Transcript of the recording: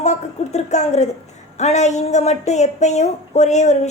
வாக்கு கொடுத்துருக்காங்கிறது. ஆனால் இங்கே மட்டும் எப்பயும் ஒரே ஒரு.